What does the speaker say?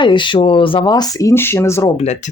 що за вас інші не зроблять.